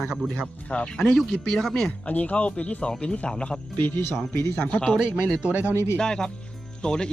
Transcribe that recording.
นะครับดูดิครับ ครับ อันนี้อายุกี่ปีแล้วครับเนี่ย อันนี้เข้าปีที่ 2 ปีที่ 3 แล้วครับ ปีที่ 2 ปีที่ 3เขาโตได้อีกไหมหรือโตได้เท่านี้พี่ ได้ครับ โตได้